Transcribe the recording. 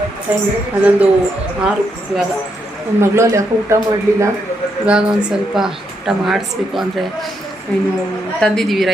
Time 11:06 ಇವಾಗ. ನನ್ನ ಮಗಳು ಅಲ್ಲಿ ಯಾಕೋ ಊಟ ಮಾಡಲಿಲ್ಲ. ಇವಾಗ ಒಂದು ಸ್ವಲ್ಪ ಊಟ ಮಾಡಿಸ್ಬೇಕು. ಅಂದರೆ ಏನು ತಂದಿದ್ದೀವಿ.